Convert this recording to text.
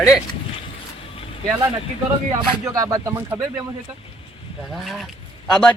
અરે, પેલા નક્કી કરો કે આ બાજુ જો કે આ બાજુ, તમને ખબર બે માં છે? આ બાજુ.